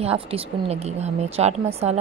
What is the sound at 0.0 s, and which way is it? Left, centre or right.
A woman's voice, right.